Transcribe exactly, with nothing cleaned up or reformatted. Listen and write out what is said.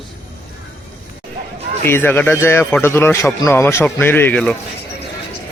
এই জায়গাটা যায় ফটো তোলার স্বপ্ন আমার স্বপ্নই রয়ে গেল।